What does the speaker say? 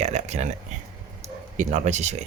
กะแล้วแค่นั้นแหละ ปิดน็อตไว้เฉยๆ